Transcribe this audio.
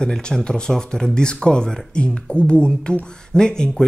Nel centro software Discover in Kubuntu né in quello